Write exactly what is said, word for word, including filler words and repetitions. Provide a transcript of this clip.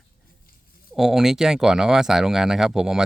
องค์องค์นี้แจ้งก่อนนะว่าสายโรงงานนะครับ ผมเอามา